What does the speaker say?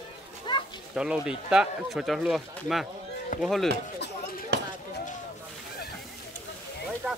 Cov laus dim tag, tshuav cov hluas mas ua hauj lwm.